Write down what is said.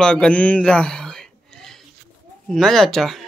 गंदा ना चाचा।